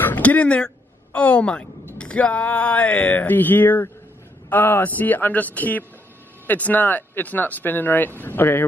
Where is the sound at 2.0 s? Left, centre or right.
Centre.